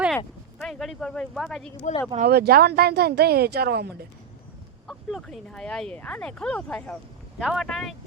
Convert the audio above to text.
ને તઈ ઘડીક વાર ભાઈ બાકાજી કી બોલાવે, પણ હવે જવાનો ટાઈમ થાય ને તઈ ચરવા માંડે. અપલખણી ને હાય આયે આને ખલો થાય. હવે જવા ટાણે.